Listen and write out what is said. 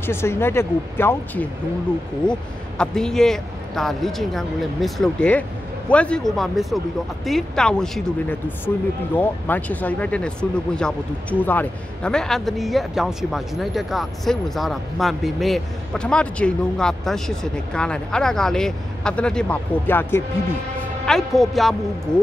Manchester United ကိုပြောင်းချင်လွန်းလို့ကိုအသင်းရဲ့ဒါလေ့ကျင့်ခန်းကိုလည်း miss လုပ်တယ်။ပွဲစဉ်ကိုမှ miss လုပ်ပြီးတော့အသင်းတာဝန်ရှိသူတွေနဲ့သူဆွေးနွေးပြီးတော့ Manchester United နဲ့ဆွေးနွေးခွင့်ရဖို့သူကြိုးစားတယ်။ဒါပေမဲ့ Anthony ရဲ့အပြောင်းရွှေ့မှာ United ကစိတ်ဝင်စားတာမှန်ပေမဲ့ပထမတစ်ကြိမ်တုန်းကတန်း80နဲ့ကမ်းလှမ်းတယ်။အဲ့ဒါကလည်း Athletic မှာပေါ်ပြခဲ့ပြီးပြီ။အဲ့ပေါ်ပြမှုကို